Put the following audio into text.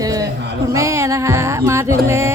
คุณแม่นะคะ มาถึงแล้